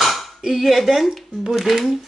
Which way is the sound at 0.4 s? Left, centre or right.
Centre.